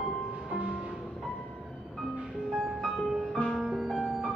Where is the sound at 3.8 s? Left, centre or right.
Centre.